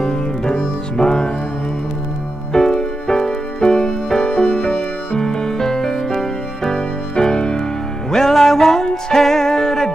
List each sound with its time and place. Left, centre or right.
0.0 s music: centre
2.5 s music: centre
8.1 s music: centre